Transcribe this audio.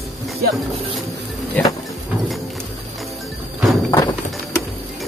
Siap. Ya.